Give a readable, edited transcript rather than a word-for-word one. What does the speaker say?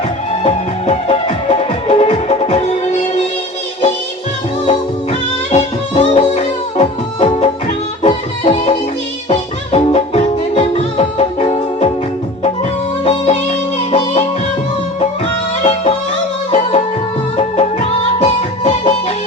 నూనె లేని దీపము ఆరిపోవును, ప్రార్థన లేని జీవితం పతనమవును. నూనె లేని దీపము ఆరిపోవును, ప్రార్థించని.